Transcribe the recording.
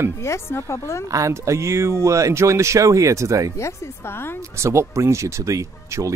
Yes, no problem. And are you enjoying the show here today? Yes, it's fine. So what brings you to the Chorley